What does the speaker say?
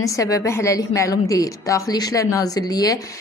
Səbəbi hələlik məlum deyil. Daxili İşlər Nazirliyi.